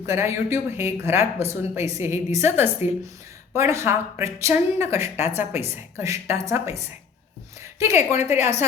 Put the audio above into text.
करा. यूट्यूब हे घरात बसून पैसे हे दिसत असतील, पण हा प्रचंड कष्टाचा पैसा आहे, कष्टाचा पैसा आहे. ठीक आहे, कोणीतरी असा.